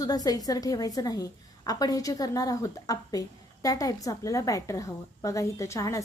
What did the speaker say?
सुद्धा सैलसर ठेवायचं नाही. आपण हे जे करणार आहोत आप्पे, त्या टाईपचं आपल्याला बॅटर हवं. बघा, इथं छान.